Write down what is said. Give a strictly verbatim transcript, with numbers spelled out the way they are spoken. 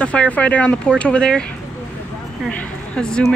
The firefighter on the porch over there. Here, let's zoom in.